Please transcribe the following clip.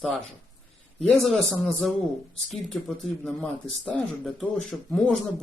Стажу. Я зараз вам назову, скільки потрібно мати стажу для того, щоб можна